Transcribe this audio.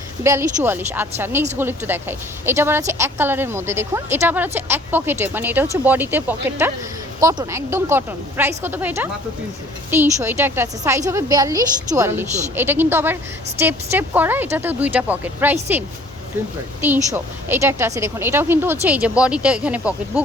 42-44। আচ্ছা, নেক্সটগুলো একটু দেখাই। এটা আবার আছে এক কালারের মধ্যে, দেখুন। এটা আবার হচ্ছে এক পকেটে, মানে এটা হচ্ছে বডিতে পকেটটা কটন, একদম কটন। প্রাইস কত ভাই এটা? মাত্র 300। 300। এটা একটা আছে, সাইজ হবে 42-44। এটা কিন্তু আবার স্টেপ স্টেপ করা, এটাতেও দুইটা pocket, price same. Same price. 300। এটা একটা আছে দেখুন, এটাও কিন্তু হচ্ছে এই যে বডিতে এখানে পকেট, বুক।